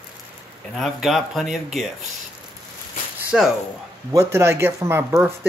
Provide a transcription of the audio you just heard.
And I've got plenty of gifts. So, what did I get for my birthday?